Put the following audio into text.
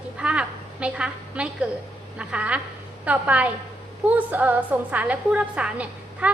ธิภาพไหมคะ ไม่เกิดนะคะ ต่อไปผู้ส่งสารและผู้รับสารเนี่ยถ้า